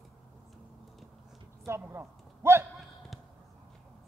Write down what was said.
Ça, mon grand. Ouais.